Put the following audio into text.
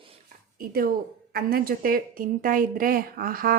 ಇದು ಅನ್ನದ ಜೊತೆ ತಿಂತಾ ಇದ್ದರೆ ಆಹಾ.